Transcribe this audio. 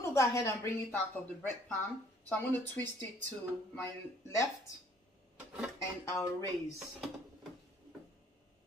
I'm going to go ahead and bring it out of the bread pan. So I'm going to twist it to my left and I'll raise.